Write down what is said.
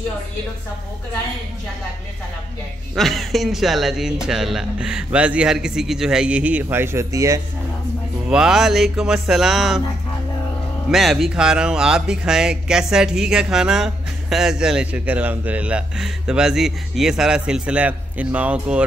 और ये लोग सब होकर आए, इंशाअल्लाह अगले साल आप जाएंगे। इंशाअल्लाह जी, इंशाअल्लाह। बस ये हर किसी की जो है यही ख्वाहिश होती है। वालेकुम अस्सलाम। मैं अभी खा रहा हूँ, आप भी खाएं। कैसा है, ठीक है खाना? चलें शुक्र अल्हम्दुलिल्लाह। तो बस जी ये सारा सिलसिला है इन माओ को।